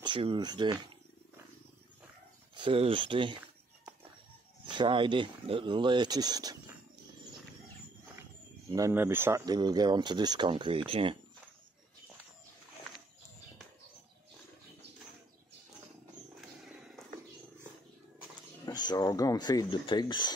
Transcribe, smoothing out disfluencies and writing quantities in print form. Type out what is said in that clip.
Tuesday, Thursday, Friday at the latest. And then maybe Saturday we'll get onto this concrete here. So I'll go and feed the pigs.